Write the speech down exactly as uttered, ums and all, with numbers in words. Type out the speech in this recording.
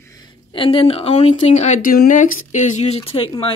And then the only thing I do next is usually take my